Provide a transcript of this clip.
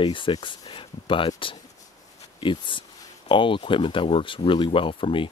Basics, but it's all equipment that works really well for me.